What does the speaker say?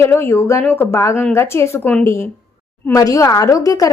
యోగాను ఒక భాగంగా చేసుకోండి మరియు ఆరోగ్యకర.